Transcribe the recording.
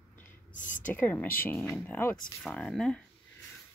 Sticker machine. That looks fun.